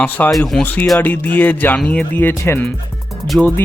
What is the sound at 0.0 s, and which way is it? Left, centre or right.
Speech, left.